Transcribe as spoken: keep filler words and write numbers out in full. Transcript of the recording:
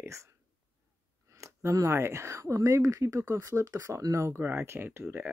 I'm like, well, maybe people can flip the phone. No, girl, I can't do that.